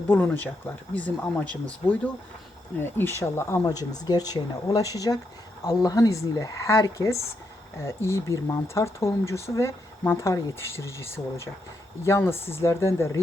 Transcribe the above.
Bulunacaklar. Bizim amacımız buydu. İnşallah amacımız gerçeğine ulaşacak. Allah'ın izniyle herkes iyi bir mantar tohumcusu ve mantar yetiştiricisi olacak. Yalnız sizlerden de